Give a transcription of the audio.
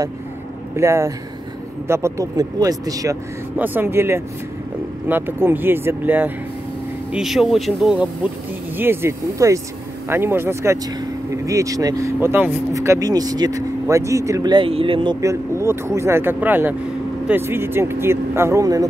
Бля, допотопный поезд еще. Но на самом деле на таком ездят, бля. И еще очень долго будут ездить. Ну, то есть, они, можно сказать, вечные. Вот там в кабине сидит водитель, бля, или, ну, пилот, хуй знает, как правильно. То есть, видите, какие огромные, ну,